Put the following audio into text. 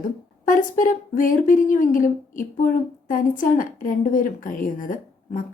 പരസ്പരം വേർപിരിഞ്ഞുവെങ്കിലും ഇപ്പോഴും തനിച്ചാണ് രണ്ടുപേരും കഴിയുന്നത്.